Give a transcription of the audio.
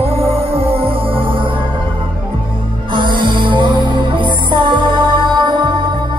I want the sun.